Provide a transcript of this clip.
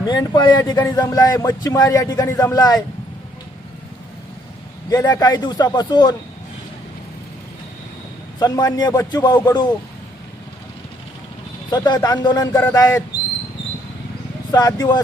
मेंढपाळ या ठिकाणी जमलाय, मच्छीमार या ठिकाणी जमलाय. गेल्या काही दिवसापासून सन्माननीय बच्चूभाऊ कडू सतत आंदोलन करत आहेत. 7 दिवस.